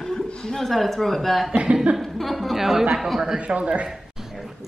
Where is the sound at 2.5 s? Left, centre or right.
Centre.